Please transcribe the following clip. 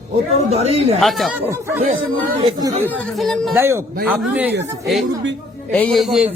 আচ্ছা, একটু যাই হোক, আপনি এই যে।